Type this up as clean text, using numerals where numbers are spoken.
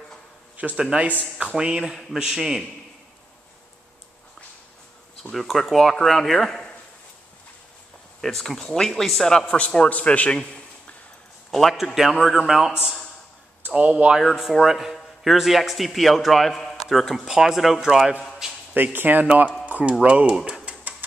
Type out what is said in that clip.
Just a nice, clean machine. So we'll do a quick walk around here. It's completely set up for sports fishing. Electric downrigger mounts. It's all wired for it. Here's the XTP outdrive. They're a composite outdrive. They cannot corrode.